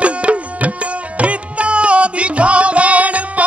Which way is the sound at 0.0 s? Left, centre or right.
Right.